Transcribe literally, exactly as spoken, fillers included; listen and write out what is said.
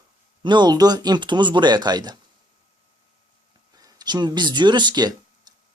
Ne oldu? Input'umuz buraya kaydı. Şimdi biz diyoruz ki